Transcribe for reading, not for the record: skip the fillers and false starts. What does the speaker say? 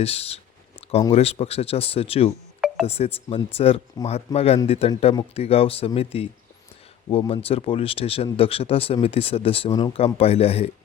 काँग्रेस पक्षाच्या सचिव तसेच मंचर महात्मा गांधी तंटामुक्ती गाव समिती व मंचर पोलीस स्टेशन दक्षता समिती सदस्य म्हणून काम पाहिले आहे.